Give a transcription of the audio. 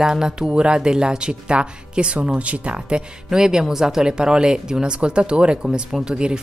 Natura della città che sono citate. Noi abbiamo usato le parole di un ascoltatore come spunto di riflessione.